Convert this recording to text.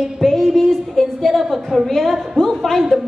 Babies instead of a career. We'll find the